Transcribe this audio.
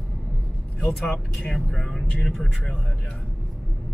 Hilltop Campground, Juniper Trailhead, yeah.